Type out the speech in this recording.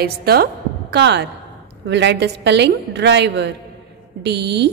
The car. We will write the spelling driver. D.